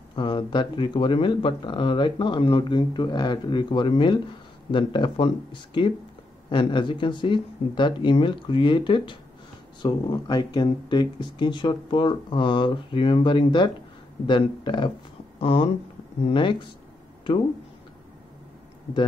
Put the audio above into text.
that recovery mail, but right now I'm not going to add recovery mail. Then tap on skip, and as you can see that email created. So I can take screenshot for remembering that. Then tap on next to.